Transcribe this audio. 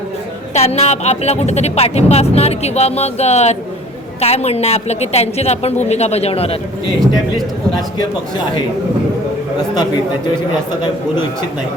त्यांना आपला कुठेतरी पाठिंबा असणार किंवा मग काय म्हणणं आहे आपलं की त्यांचीच आपण भूमिका बजावणार आहात? जे एस्टॅब्लिश्ड राजकीय पक्ष आहे प्रस्थापित, त्यांच्याविषयी मी जास्त काही बोलू इच्छित नाही.